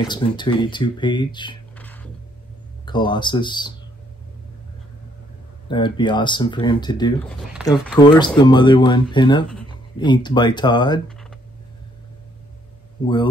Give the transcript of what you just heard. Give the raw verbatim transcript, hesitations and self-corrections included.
X-Men two eighty-two page. Colossus. That would be awesome for him to do. Of course, the Mother One pinup, inked by Todd. Will.